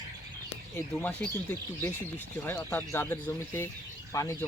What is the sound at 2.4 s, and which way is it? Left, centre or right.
Speech, centre.